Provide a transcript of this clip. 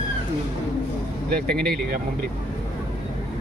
ഇത് തെങ്ങിന്റെ കീഴിൽ മുമ്പിൽ.